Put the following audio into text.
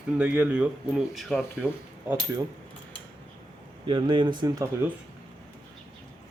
Üstünde geliyor. Bunu çıkartıyorum, atıyorum. Yerine yenisini takıyoruz.